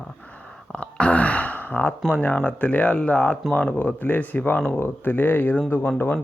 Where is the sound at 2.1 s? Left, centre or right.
Left.